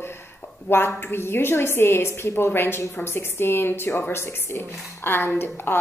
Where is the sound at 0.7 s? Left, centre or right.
Left.